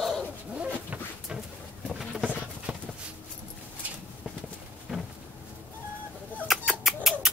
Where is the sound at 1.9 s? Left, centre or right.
Centre.